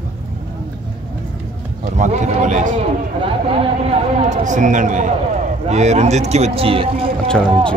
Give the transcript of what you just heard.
और माथे पे बोले सिंधन में ये रंजित की बच्ची है। अच्छा, रंजित।